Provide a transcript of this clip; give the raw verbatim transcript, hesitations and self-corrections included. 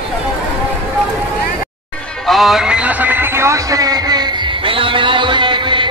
और मेला समिति की ओर से मेला में आए हुए।